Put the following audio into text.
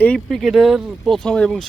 এই পিকেটের প্রথম এবং